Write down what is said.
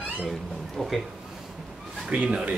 Okay. Green.